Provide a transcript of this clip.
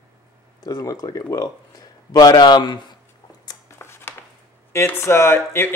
Doesn't look like it will. But it